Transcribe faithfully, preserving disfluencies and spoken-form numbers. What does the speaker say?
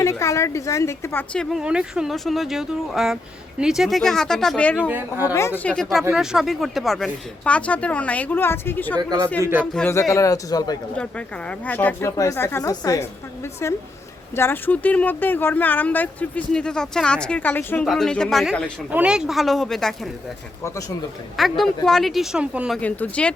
এখানে colour design দেখতে পাচ্ছি এবং অনেক সুন্দর সুন্দর, যেহেতু আহ, নিচে থেকে হাতাটা বের হবে, সেক্ষেত্রে আপনারা সবই করতে পারবেন। পাঁচ হাতের ওড়না। এগুলো আজকে কি সবগুলো সেম দাম থাকবে? ফিরোজা কালার হচ্ছে জলপাই কালার। জলপাই কালার। ভাই একটা খুলে দেখালো, প্রাইস থাকবে সেম। যারা সুতির মধ্যে গরমে আরামদায়ক থ্রি পিস নিতে চাচ্ছেন, আজকের কালেকশনগুলো নিতে পারেন, অনেক ভালো হবে। দেখেন দেখেন কত সুন্দর, একদম কোয়ালিটি সম্পন্ন কিন্তু, যে।